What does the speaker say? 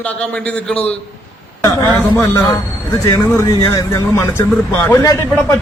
ഉണ്ടാക്കാൻ വേണ്ടി നിൽക്കുന്നത്. സംഭവമല്ല ഇത് ചെയ്യണമെന്ന് പറഞ്ഞു കഴിഞ്ഞാൽ ഇത് ഞങ്ങൾ മണിച്ചേട്ടന്റെ ഒരു പാട്ട്. പൊന്നായിട്ട് ഇവിടെ.